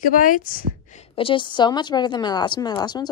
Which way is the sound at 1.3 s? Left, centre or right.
Left.